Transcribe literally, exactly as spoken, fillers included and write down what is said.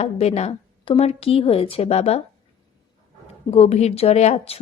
লাগবে না। তোমার কি হয়েছে বাবা? গভীর জ্বরে আচ্ছন্ন।